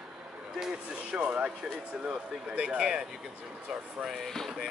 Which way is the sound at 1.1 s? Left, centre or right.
Right.